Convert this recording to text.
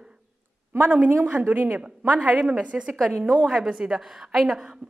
ꯃꯥꯅ ꯃꯤꯅꯤꯡ ꯑꯃ ꯍꯟꯗꯣꯔꯤꯅꯦꯕ. ꯃꯥꯅ ꯍꯥꯏꯔꯤꯕ ꯃꯦꯁꯦꯖꯁꯤ ꯀꯔꯤꯅꯣ ꯍꯥꯏꯕꯁꯤꯗ ꯑꯩꯅ.